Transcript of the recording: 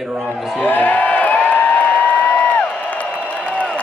Later on this evening.